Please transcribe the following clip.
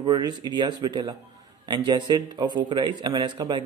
Is Earias vittella, and jassid of okra is Amalaska.